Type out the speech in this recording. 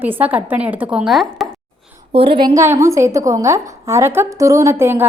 பீஸாக கட் பண்ணி எடுத்துக்கோங்க. ஒரு வெங்காயமும் சேர்த்துக்கோங்க. அரை கப் துருவின தேங்காய்.